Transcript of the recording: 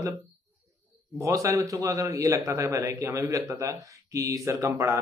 मतलब बहुत सारे बच्चों को अगर ये लगता था पहले कि हमें भी लगता था कि सर कम पढ़ा।